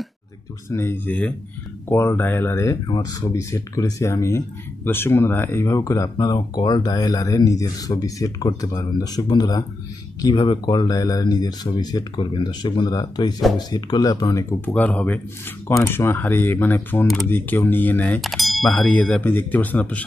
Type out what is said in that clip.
দেখতে পাচ্ছেন এই যে কল ডায়ালারে আমার ছবি সেট করেছি আমি। দর্শক বন্ধুরা, এইভাবে করে আপনারাও কল ডায়ালারে নিজের ছবি সেট করতে পারবেন। দর্শক বন্ধুরা, কিভাবে কল ডায়ালারে নিজের ছবি সেট করবেন দর্শক বন্ধুরা, তো এই ছবি সেট করলে আপনার অনেক উপকার হবে। অনেক সময় হারিয়ে মানে ফোন যদি কেউ নিয়ে নেয় বা হারিয়ে যায়, আপনি দেখতে পাচ্ছেন আপনার।